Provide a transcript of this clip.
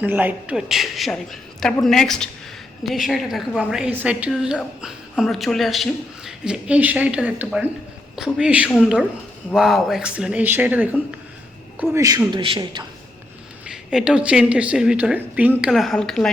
Light weight sari. তারপর next যে শাড়িটা দেখাবো আমরা, এই সাইডটা আমরা চলে আসি, যে এই শাড়িটা দেখতে পারেন, খুবই সুন্দর, ওয়াও এক্সেলেন্ট। এই শাড়িটা দেখুন, খুবই সুন্দর এই শাড়িটা। এটাও চেন টেক্সের ভিতরে পিঙ্ক কালার, হালকা লাইন।